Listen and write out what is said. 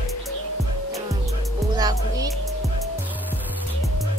Bù ra không ít.